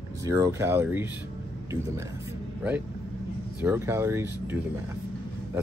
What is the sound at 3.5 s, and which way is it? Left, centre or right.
Speech, centre.